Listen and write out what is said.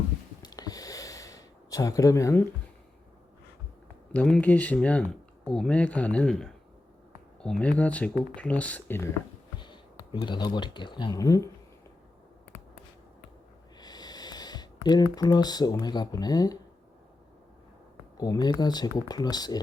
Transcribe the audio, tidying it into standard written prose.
자, 그러면 넘기시면 오메가는 오메가 제곱 플러스 1 여기다 넣어버릴게요. 그냥 1 플러스 오메가 분의 오메가 제곱 플러스 1.